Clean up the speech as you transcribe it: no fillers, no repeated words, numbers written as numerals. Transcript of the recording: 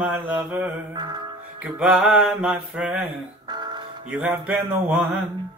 My lover, goodbye, my friend. You have been the one.